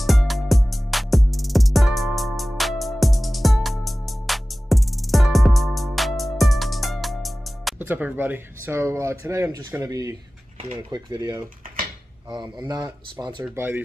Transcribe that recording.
What's up, everybody? So today I'm just going to be doing a quick video. I'm not sponsored by these.